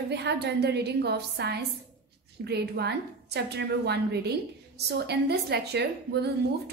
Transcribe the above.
We have done the reading of Science Grade 1, chapter number 1 reading. So in this lecture, we will move